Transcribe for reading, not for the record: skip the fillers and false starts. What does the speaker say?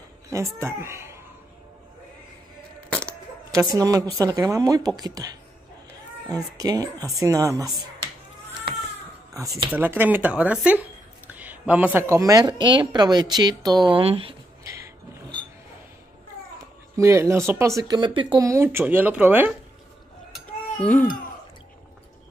Está. Casi no me gusta la crema, muy poquita. Es que así nada más. Así está la cremita. Ahora sí, vamos a comer y provechito. Miren, la sopa sí que me picó mucho. Ya lo probé.